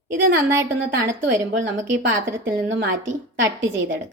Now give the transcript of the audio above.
ഇത് നന്നായിട്ടൊന്ന് തണുത്ത് വരുമ്പോൾ നമുക്ക് ഈ പാത്രത്തിൽ നിന്ന് മാറ്റി കട്ട് ചെയ്തെടുക്കാം.